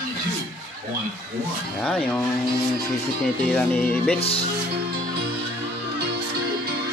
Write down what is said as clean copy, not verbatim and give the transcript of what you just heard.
Yan, yung sisi tinitira ni Bitch.